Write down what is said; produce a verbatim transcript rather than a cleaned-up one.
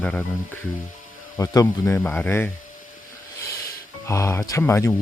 그 어떤 분의 말에 아, 참 많이.